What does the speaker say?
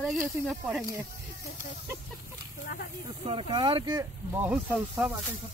उसी में पढ़ेंगे। सरकार के बहुत संस्था बाटे।